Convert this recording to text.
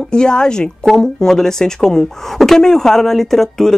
e agem como um adolescente comum, o que é meio raro na literatura.